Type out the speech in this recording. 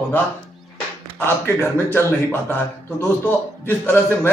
पौधा आपके घर में चल नहीं पाता है। तो दोस्तों, जिस तरह से मैं